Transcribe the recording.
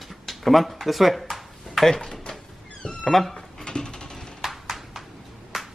Come on, this way. Hey, come on.